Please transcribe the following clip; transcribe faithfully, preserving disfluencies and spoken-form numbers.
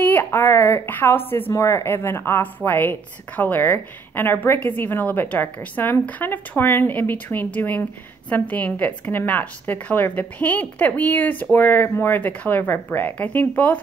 Our house is more of an off-white color and our brick is even a little bit darker. So I'm kind of torn in between doing something that's gonna match the color of the paint that we used or more of the color of our brick. I think both